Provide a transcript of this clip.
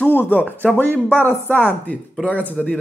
Assurdo, siamo imbarazzanti. Però ragazzi, da dire.